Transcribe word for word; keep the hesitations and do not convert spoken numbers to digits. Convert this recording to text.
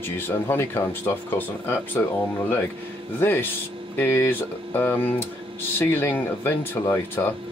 And honeycomb stuff costs an absolute arm and a leg. This is um, ceiling ventilator.